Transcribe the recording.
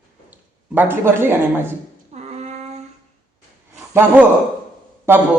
बाटली भरली का नाही माझी? बाबू, बाबू.